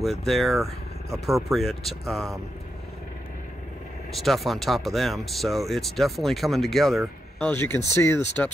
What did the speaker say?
With their appropriate stuff on top of them. So it's definitely coming together. As you can see, the steps